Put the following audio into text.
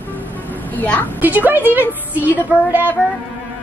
Yeah? Did you guys even see the bird ever?